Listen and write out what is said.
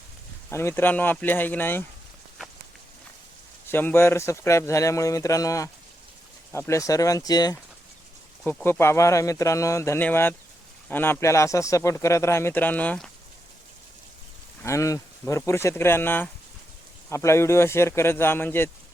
आणि मित्रांनो, आपले आहे की नाही 100 सबस्क्राईब झाल्यामुळे मित्रांनो, आपल्या सर्वांचे खूप खूप आभार आहे मित्रांनो, धन्यवाद. आणि आपल्याला असाच सपोर्ट करत राहा मित्रांनो आणि भरपूर शेतकऱ्यांना आपला व्हिडिओ शेअर करत जा, म्हणजे.